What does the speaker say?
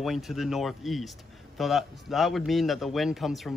Going to the northeast. So that would mean that the wind comes from